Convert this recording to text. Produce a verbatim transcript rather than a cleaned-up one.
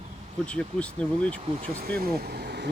Хоч якусь невеличку частину.